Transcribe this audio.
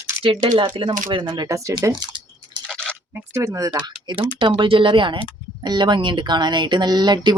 Stud എല്ലാത്തിലും നമുക്ക് വരുന്നുണ്ട് കേട്ടോ സ്റ്റഡ്. നെക്സ്റ്റ് വരുന്നത് ഇതാ, ഇതും ടെമ്പിൾ ജ്വല്ലറി ആണ്. നല്ല ഭംഗിയുണ്ട് കാണാനായിട്ട്. നല്ല അടിപൊളി.